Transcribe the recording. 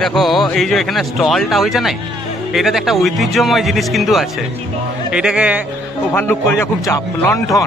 দেখো এই যে এখানে স্টলটা হয়েছে না, এটাতে একটা ঐতিহ্যময় জিনিস কিন্তু আছে, এটাকে ওভারলুক করে যা খুব চাপ। লণ্ঠন।